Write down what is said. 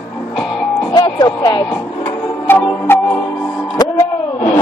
It's okay. Here goes.